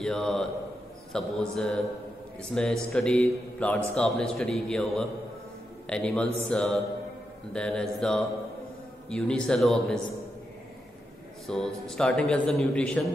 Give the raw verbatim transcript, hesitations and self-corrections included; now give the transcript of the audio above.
या सपोज इसमें study plants का आपने स्टडी किया होगा, animals, then as the unicellular organism. So starting as the nutrition.